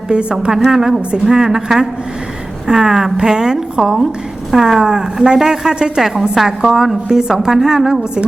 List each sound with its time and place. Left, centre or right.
0.1 s a woman's voice: right
0.7 s a woman's voice: centre